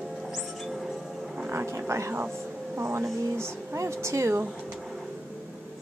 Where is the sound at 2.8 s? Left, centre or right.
Right.